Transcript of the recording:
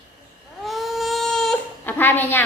อ่ะพาแม่ย่าง